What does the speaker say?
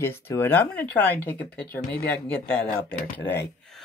To it. I'm going to try and take a picture. Maybe I can get that out there today.